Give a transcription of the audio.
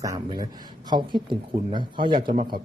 ตามไปเลยเขาคิดถึงคุณนะเขาอยากจะมาขอ